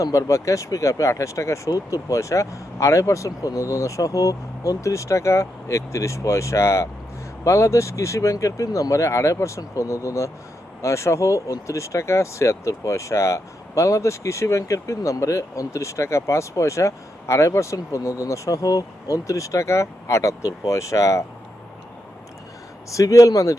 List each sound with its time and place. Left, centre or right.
0.0 s speech: left
22.9 s speech: left